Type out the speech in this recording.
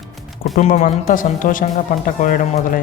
కుటుంబం అంతా సంతోషంగా పంట కోయడం మొదలైంది.